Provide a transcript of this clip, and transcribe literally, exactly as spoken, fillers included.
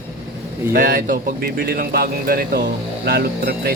Iyon. Kaya ito, pag bibili ng bagong ganito, lalo't replace.